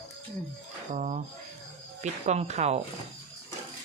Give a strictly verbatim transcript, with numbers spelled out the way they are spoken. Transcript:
อืมขอ ปิดกล้องเข่า